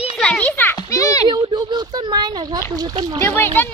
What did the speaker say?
สวนที่สระ ดู ตื้น วิวดูวิวต้นไม้หน่อยครับดูวิวต้นไม้ ดูไปต้น